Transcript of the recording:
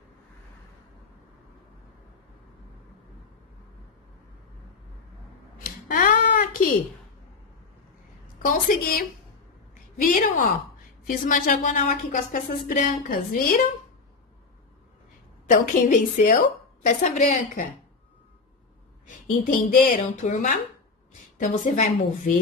Ah, aqui. Consegui. Viram, ó? Fiz uma diagonal aqui com as peças brancas, viram? Então, quem venceu? Peça branca. Entenderam, turma? Então, você vai mover.